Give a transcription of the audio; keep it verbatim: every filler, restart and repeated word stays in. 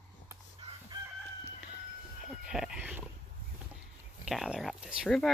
Okay. Gather up this rhubarb.